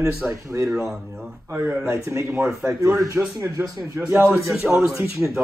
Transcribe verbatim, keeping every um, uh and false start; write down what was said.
This like later on, you know, I got it. like to make it more effective. You were adjusting, adjusting, adjusting. until you got Yeah, I was teaching. I was to the point. teaching the.